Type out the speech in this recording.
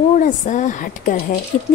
थोड़ा सा हटकर है। इतनी।